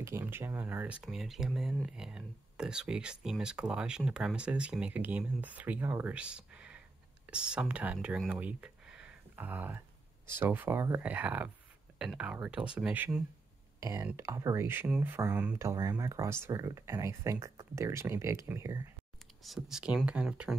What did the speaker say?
Game jam and artist community I'm in, and this week's theme is collage, and the premise is you make a game in 3 hours sometime during the week. So far, I have an hour till submission and Operation from Tellerama Across the Road, and I think there's maybe a game here. So this game kind of turns